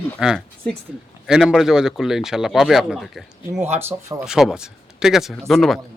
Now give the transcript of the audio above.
হ্যাঁ। 63। এই নাম্বারে যোগাযোগ করলে ইনশাল্লাহ পাবে আপনাদেরকে। ইমো, হোয়াটসঅ্যাপ সব আছে। সব আছে। ঠিক আছে, ধন্যবাদ।